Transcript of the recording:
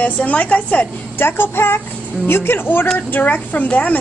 And like I said, DecoPac, you can order direct from them,